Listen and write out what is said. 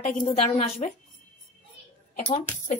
কিন্তু দারুণ আসবে। এখন।